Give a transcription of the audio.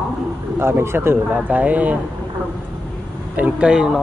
Mình sẽ thử vào cái cành cây nó.